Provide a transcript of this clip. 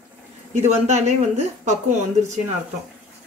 இது வந்தாலே வந்து பக்குவம் வந்துருச்சுன்னு அர்த்தம்.